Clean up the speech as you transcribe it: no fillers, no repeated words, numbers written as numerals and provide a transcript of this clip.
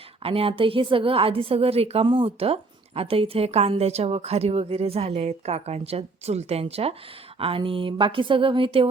आणि आता हे सगळं आधी सगळं रिकामं होतं. आता इथे कांद्याच्या वखारी वगैरे झाल्या आहेत काकांच्या, चुलत्यांच्या, आणि बाकी सगळं म्हणजे तेव्हा.